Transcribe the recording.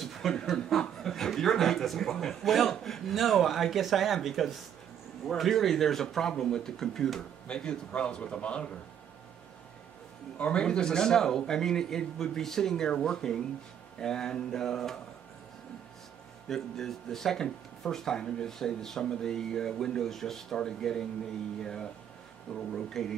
Disappointed or not. You're not disappointed. Well, no, I guess I am, because clearly there's a problem with the computer. Maybe the problem's with the monitor. Or maybe there's a No, I mean, it would be sitting there working, and the first time, I'm just say that some of the windows just started getting the little rotating.